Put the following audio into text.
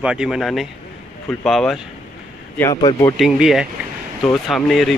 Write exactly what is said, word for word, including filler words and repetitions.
Party मनाने, full power. यहाँ पर बोटिंग भी है, तो सामने।